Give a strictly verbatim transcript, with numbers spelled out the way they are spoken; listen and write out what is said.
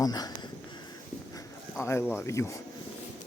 I love you.